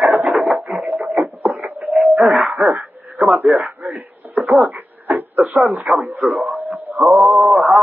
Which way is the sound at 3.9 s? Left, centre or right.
Right.